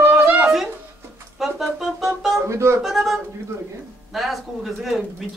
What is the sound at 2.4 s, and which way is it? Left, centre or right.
Speech, right.